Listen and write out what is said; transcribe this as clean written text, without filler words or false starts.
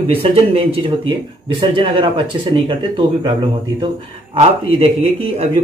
विसर्जन मेन चीज होती है, विसर्जन अगर आप अच्छे से नहीं करते तो भी प्रॉब्लम होती है। तो आप ये देखेंगे कि अब जो